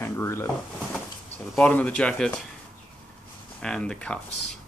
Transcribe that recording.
Kangaroo leather. So the bottom of the jacket and the cuffs.